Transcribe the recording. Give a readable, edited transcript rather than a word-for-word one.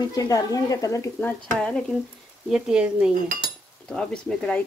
मिर्चें डाली हैं, इनका कलर कितना अच्छा है, लेकिन ये तेज़ नहीं है। तो अब इसमें कढ़ाई।